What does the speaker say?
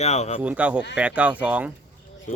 9ครับ 096892